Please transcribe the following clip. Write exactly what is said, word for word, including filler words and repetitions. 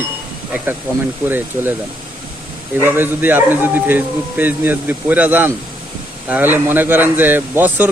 একটা কমেন্ট করে চলে যান। এইভাবে যদি আপনি যদি ফেসবুক পেজ নিয়ে যদি পড়ে যান, তাহলে মনে করেন যে বছর।